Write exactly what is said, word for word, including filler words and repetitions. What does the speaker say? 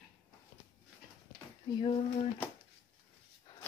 Ayun.